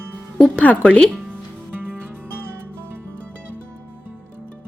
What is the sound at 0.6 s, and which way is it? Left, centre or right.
Speech, left.